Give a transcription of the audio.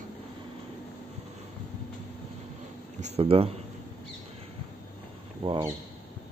מסעדה. וואו.